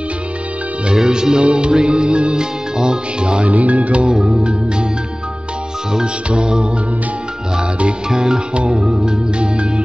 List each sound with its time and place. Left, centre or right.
1.0 s music: right
3.4 s speech: right
4.1 s music: right
6.3 s music: right
8.1 s music: right
9.4 s music: right